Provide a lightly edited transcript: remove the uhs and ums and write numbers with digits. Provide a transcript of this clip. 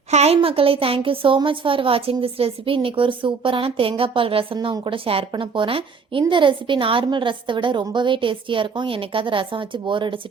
Hi மக்களை, thank you so much for வாட்சிங் this recipe. இன்றைக்கி ஒரு சூப்பரான தேங்காய் பால் ரசம் தான் உங்க கூட ஷேர் பண்ண போகிறேன். இந்த ரெசிபி நார்மல் ரசத்தை விட ரொம்பவே டேஸ்டியாக இருக்கும். என்னைக்காவது ரசம் வச்சு போர் அடிச்சுட்டு.